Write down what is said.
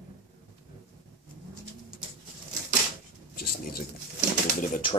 Just needs a little bit of a